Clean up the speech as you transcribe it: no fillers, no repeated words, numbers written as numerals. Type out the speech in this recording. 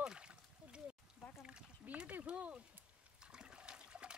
Beautiful.